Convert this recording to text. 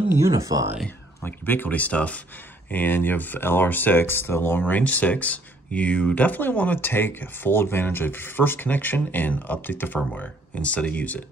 UniFi, like Ubiquiti stuff, and you have LR6, the long range 6, you definitely want to take full advantage of your first connection and update the firmware instead of use it.